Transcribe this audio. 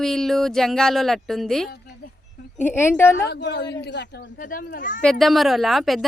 వీళ్ళు జంగాలో లట్టుంది. ఏంటోళ్ళు? పెద్దమ్మరోలా. పెద్ద.